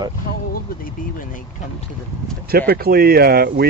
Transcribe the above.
How old would they be when they come to the Typically, we